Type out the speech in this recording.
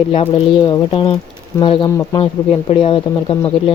એટલે આપણે લઈ આવ્યા વટાણા. મારા ગામમાં 5 રૂપિયાની પડી આવે, તમારા ગામમાં કેટલા?